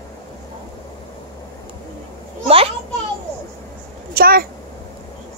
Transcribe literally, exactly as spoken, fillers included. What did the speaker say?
What? Char.